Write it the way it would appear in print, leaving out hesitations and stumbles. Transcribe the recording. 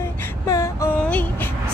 My only.